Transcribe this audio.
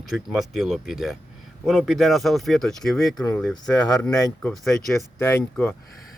Чуть мастило піде. Воно піде на салфеточки, викинули, все гарненько, все чистенько.